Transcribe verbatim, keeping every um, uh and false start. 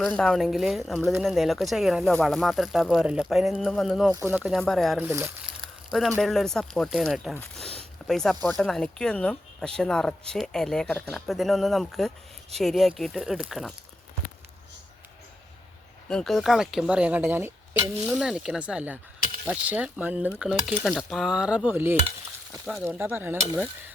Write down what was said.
ഉണ്ടാവണമെങ്കിൽ നമ്മളിതിനെന്തെങ്കിലുമൊക്കെ ചെയ്യണമല്ലോ, വളം മാത്രം ഇട്ടാൽ പോരല്ലോ. അപ്പോൾ അതിനെന്നും വന്ന് നോക്കുമെന്നൊക്കെ ഞാൻ പറയാറുണ്ടല്ലോ. അപ്പോൾ നമ്മുടെ ഉള്ളൊരു സപ്പോർട്ടാണ് കേട്ടോ. അപ്പോൾ ഈ സപ്പോർട്ട നനയ്ക്കുമെന്നും പക്ഷെ നിറച്ച് ഇലയെ കിടക്കണം. അപ്പോൾ ഇതിനൊന്ന് നമുക്ക് ശരിയാക്കിയിട്ട് എടുക്കണം. നിങ്ങൾക്കത് കളയ്ക്കുമ്പോൾ അറിയാൻ കണ്ട, ഞാൻ എന്നും നനയ്ക്കണ സ്ഥലമാണ്, പക്ഷേ മണ്ണ് നിൽക്കണ നോക്കി കണ്ട പാറ പോലെ. അപ്പോൾ അതുകൊണ്ടാണ് പറയണത് നമ്മൾ.